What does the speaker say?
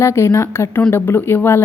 ఎలాగైనా కట్నం డబ్బులు ఇవ్వాలి.